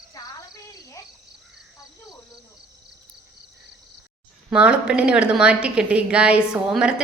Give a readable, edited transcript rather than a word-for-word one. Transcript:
മാളുപ്പെണ്ണിനെ ഇവിടുന്ന് മാറ്റിക്കെട്ടി ഗായ്സ്. ഓമരത്തിന്.